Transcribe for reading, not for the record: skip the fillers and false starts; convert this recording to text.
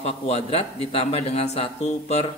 Kuadrat ditambah dengan 1 per